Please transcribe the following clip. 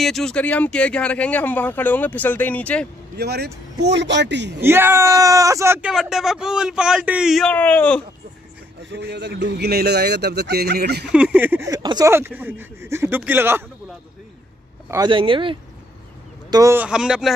ये चूज करिए, हम केक यहाँ रखेंगे, हम वहाँ खड़े होंगे फिसलते ही नीचे। ये हमारी पूल पार्टी। या अशोक के बर्थडे पे पूल पार्टी। यो अशोक जब तक डुबकी नहीं लगाएगा तब तक केक नहीं कटेगा। अशोक डुबकी लगा, आ जाएंगे वे। तो हमने अपना।